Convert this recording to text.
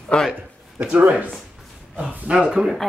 All right, it's a race. Oh, Nyla, come here.